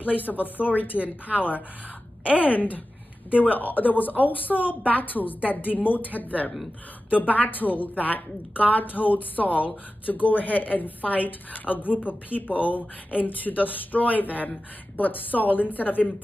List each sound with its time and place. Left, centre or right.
0.0 s a woman's voice: left